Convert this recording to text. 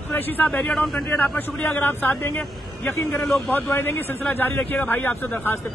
कुरैशी साहब, बहरिया town country, आपका शुक्रिया। अगर आप साथ देंगे, यकीन करें लोग बहुत दुआएं देंगे। सिलसिला जारी रखिएगा भाई, आपसे दरखास्त है।